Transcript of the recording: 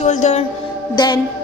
Shoulder, then.